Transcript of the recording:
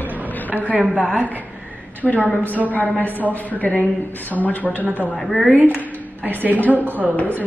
Okay, I'm back to my dorm. I'm so proud of myself for getting so much work done at the library. I stayed until it closed.